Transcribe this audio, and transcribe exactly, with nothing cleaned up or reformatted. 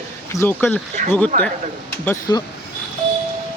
Local ಹೋಗುತ್ತೆ bus.